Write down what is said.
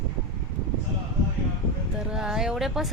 तर एवढे.